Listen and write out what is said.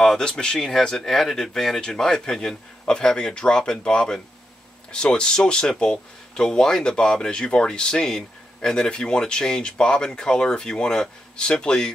This machine has an added advantage, in my opinion, of having a drop-in bobbin. So it's so simple to wind the bobbin, as you've already seen, and then if you want to change bobbin color, if you want to simply